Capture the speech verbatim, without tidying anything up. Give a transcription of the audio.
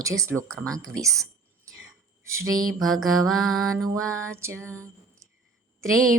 છે શ્લોક ક્રમાંક વીસ. શ્રી ભગવાનુવાચ. ત્રે.